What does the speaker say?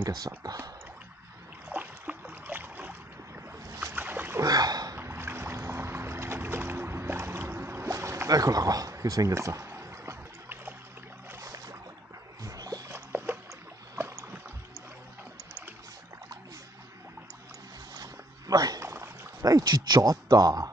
Incassata. Eccola qua, che si è incazzata. Vai, dai cicciotta.